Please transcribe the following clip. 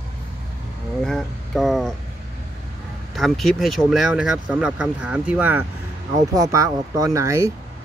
เอาละฮะก็ ทำคลิปให้ชมแล้วนะครับสำหรับคำถามที่ว่าเอาพ่อปลาออกตอนไหน